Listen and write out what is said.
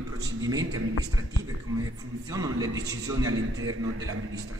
I procedimenti amministrativi, come funzionano le decisioni all'interno dell'amministrazione.